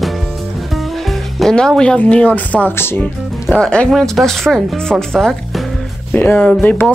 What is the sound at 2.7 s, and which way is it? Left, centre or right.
Speech, left.